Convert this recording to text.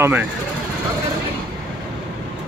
Home.